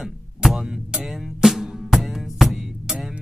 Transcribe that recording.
1 and 2 and 3 and.